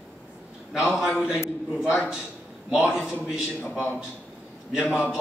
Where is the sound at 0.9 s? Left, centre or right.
Centre.